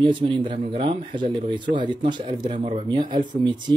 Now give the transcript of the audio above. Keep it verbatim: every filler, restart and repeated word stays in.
مية وثمانين درهم الغرام، حاجة اللي بغيتو. هذه اثناش ألف درهم وربعمية، ألف ومئتين.